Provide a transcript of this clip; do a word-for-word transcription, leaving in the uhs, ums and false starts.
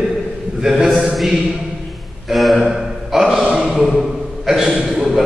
There has to be uh, archdeacon actually to organize.